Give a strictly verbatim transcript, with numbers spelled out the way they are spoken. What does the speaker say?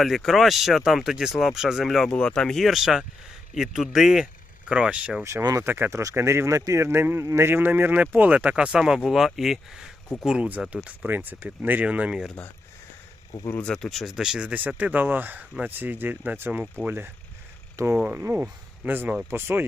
Краще, там тоді слабша земля була, там гірша, і туди краще. В общем, воно таке трошки нерівномірне, нерівномірне поле, така сама була і кукурудза тут, в принципі, нерівномірна. Кукурудза тут щось до шістдесяти дала на, цій, ді- на цьому полі. То, ну, не знаю, по сої.